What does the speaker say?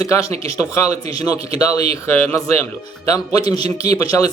ТЦКшники штовхали цих жінок і кидали їх на землю. Там потім жінки почали.